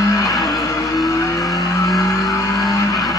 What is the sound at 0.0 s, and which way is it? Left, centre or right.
Music, left.